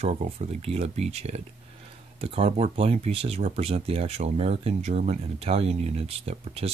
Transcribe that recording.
Struggle for the Gela Beachhead. The cardboard playing pieces represent the actual American, German, and Italian units that participated.